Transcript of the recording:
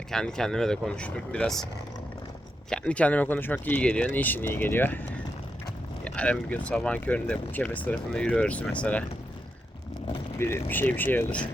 Kendi kendime de konuştum. Biraz kendi kendime konuşmak iyi geliyor. Ne için iyi geliyor? Yarın bir gün sabahın köründe bu Kepez tarafında yürüyoruz mesela. Bir şey olur.